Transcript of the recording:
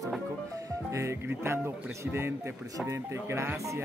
Histórico, gritando presidente, presidente, gracias.